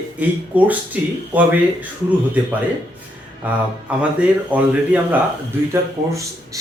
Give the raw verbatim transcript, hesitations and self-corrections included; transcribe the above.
এই কোর্সটি কবে শুরু হতে পারে? আমাদের অলরেডি আমরা দুইটা কোর্স।